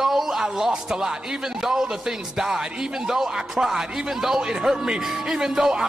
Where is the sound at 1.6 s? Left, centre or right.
Centre.